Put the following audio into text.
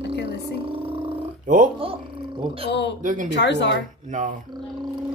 Okay, let's see. Oh. Oh. Oh, There's gonna be Charizard. No.